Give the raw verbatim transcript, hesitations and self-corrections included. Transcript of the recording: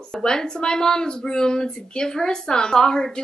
I went to my mom's room to give her some, saw her do